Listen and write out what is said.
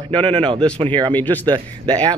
No. This one here. I mean, just the